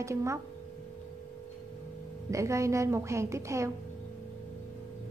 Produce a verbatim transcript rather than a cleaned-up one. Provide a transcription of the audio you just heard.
Chân móc để gây nên một hàng tiếp theo.